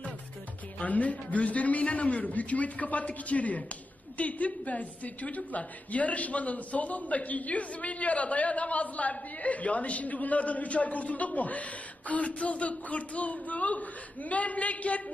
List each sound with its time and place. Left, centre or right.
0.7 s a woman's voice: left